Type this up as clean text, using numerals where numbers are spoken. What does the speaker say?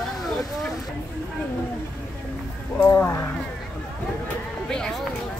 Wow.